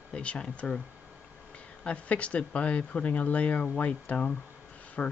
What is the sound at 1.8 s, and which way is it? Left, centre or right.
Speech, left.